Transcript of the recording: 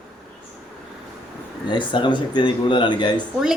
Guys, സഹനശക്തി എനിക്ക് കൂടുതലാണ് guys. പുള്ളി.